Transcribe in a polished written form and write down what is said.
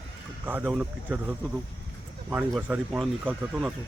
કાદવનો કીચડ થતું હતું, પાણી વરસાદી પાણીનો નિકાલ થતો નહોતો.